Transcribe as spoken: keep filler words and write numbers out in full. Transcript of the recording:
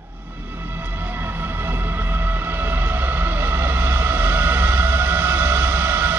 (no speech)